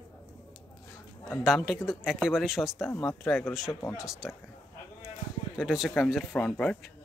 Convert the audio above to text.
দামটা কিন্তু একেবারেই সস্তা, মাত্র 1150 টাকা। তো এটা হচ্ছে কামিজের ফ্রন্ট পার্ট।